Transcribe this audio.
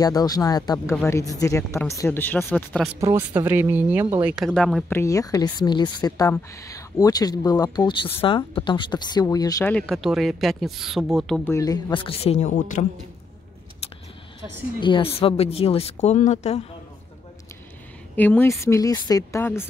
Я должна это обговорить с директором в следующий раз. В этот раз просто времени не было. И когда мы приехали с Мелиссой, там очередь была полчаса, потому что все уезжали, которые пятницу, субботу были, воскресенье утром. И освободилась комната. И мы с Мелиссой так